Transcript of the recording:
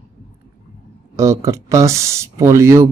kertas folio.